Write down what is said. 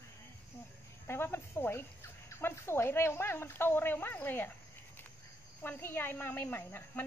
แต่ว่ามันสวย มันสวยเร็วมาก มันโตเร็วมากเลยอะ วันที่ยายมาใหม่ๆนะมัน